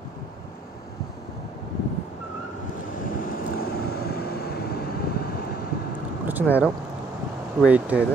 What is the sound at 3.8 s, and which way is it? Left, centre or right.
Vehicle, left.